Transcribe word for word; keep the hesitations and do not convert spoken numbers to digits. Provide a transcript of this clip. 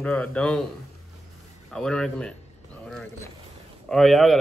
Bro, don't. I wouldn't recommend. I wouldn't recommend. All right, y'all gotta.